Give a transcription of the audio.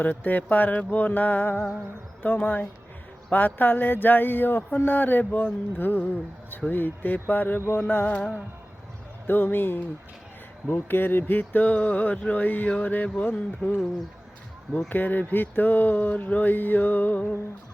ধরতে পারবো না তোমায়, পাতালে যাইও না রে বন্ধু, ছুঁইতে পারবো না। তুমি বুকের ভিতর রইও রে বন্ধু, বুকের ভিতর রইও।